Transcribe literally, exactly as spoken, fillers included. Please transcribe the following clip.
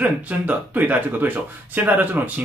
认真的对待这个对手。现在的这种情。